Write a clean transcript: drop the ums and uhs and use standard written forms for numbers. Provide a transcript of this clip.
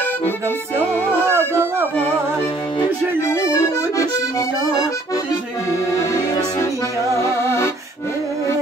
Кругом вся голова, ты же любишь меня, ты же любишь меня.